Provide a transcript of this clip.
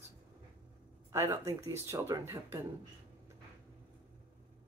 I don't think these children have been.